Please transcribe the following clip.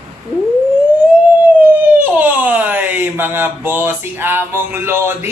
Uy, mga bossing among Lodi.